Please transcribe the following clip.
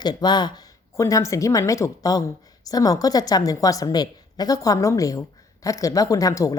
เกิดว่าคุณทำสิ่งที่มันไม่ถูกต้อง สมองก็จะจำถึงความสำเร็จและก็ความล้มเหลว ถ้าเกิดว่าคุณทำถูก